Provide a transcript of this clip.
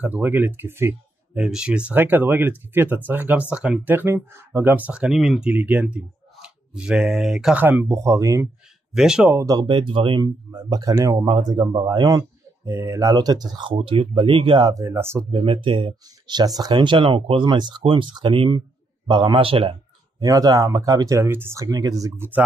כדורגל התקפי. בשביל לשחק כדורגל התקפי אתה צריך גם שחקנים טכניים אבל גם שחקנים אינטליגנטים, וככה הם בוחרים. ויש לו עוד הרבה דברים בקנה, הוא אמר את זה גם בריאיון, להעלות את התחרותיות בליגה ולעשות באמת שהשחקנים שלנו כל הזמן ישחקו עם שחקנים ברמה שלהם. אם אתה מכבי תל אביב תשחק נגד איזה קבוצה.